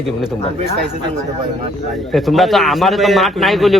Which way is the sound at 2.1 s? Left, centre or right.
Centre.